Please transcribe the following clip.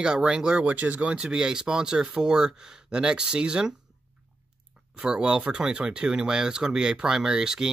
You got Wrangler, which is going to be a sponsor for the next season. For 2022 anyway. It's going to be a primary scheme.